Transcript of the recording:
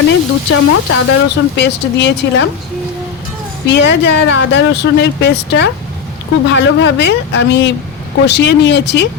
এখানে 2 চামচ আদা রসুন পেস্ট দিয়েছিলাম। পেঁয়াজ আর আদা রসুনের পেস্টটা খুব ভালোভাবে আমি কষিয়ে নিয়েছি।